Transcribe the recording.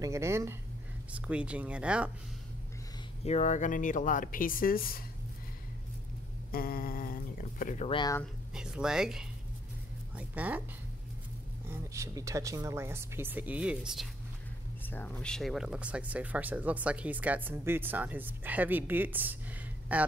Putting it in, squeegeeing it out. You are going to need a lot of pieces, and you're going to put it around his leg like that, and it should be touching the last piece that you used. So I'm going to show you what it looks like so far. So it looks like he's got some boots on, his heavy boots out.